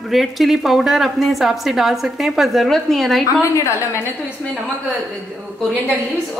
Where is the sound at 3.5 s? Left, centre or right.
Left.